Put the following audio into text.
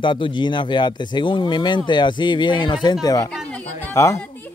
Está tu Gina, fíjate. Según mi mente, así bien inocente va. ¿Ah?